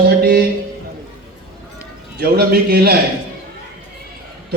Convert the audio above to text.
साठी जेवढं मी केलं आहे.